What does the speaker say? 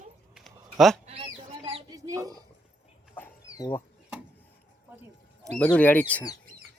હા, હોવે. બધું રેડી જ છે.